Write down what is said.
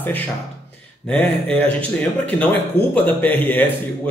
Fechado. Né? A gente lembra que não é culpa da PRF o